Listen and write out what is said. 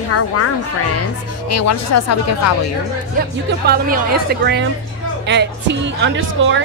Her worm friends. And why don't you tell us how we can follow you? Yep, you can follow me on Instagram @T_